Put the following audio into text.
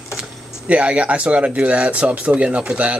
Yeah, I still got to do that, so I'm still getting up with that.